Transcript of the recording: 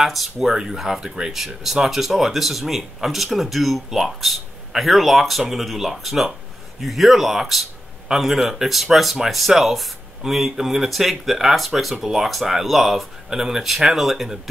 That's where you have the great shit. It's not just, oh, this is me, I'm just gonna do Lox. I hear Lox, so I'm gonna do Lox. No. You hear Lox, I'm gonna express myself. I'm gonna take the aspects of the Lox that I love, and I'm gonna channel it in a